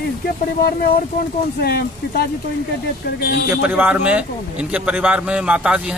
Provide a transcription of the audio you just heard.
इनके परिवार में और कौन कौन से हैं? पिताजी तो इनके डेथ कर गए। इनके परिवार में माताजी।